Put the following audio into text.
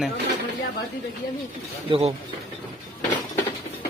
देखो।